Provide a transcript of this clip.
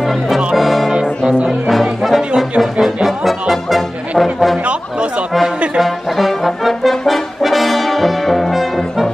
Ja, precis. Vi åker på. Ja, då så.